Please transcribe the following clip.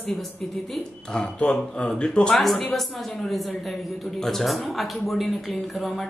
દિવસ પીધી હતી. હા, તો ડિટોક્સ 5 દિવસમાં જ એનું રિઝલ્ટ આવી ગયું હતું ડિટોક્સનું, આખી બોડીને ક્લીન કરવા માટે.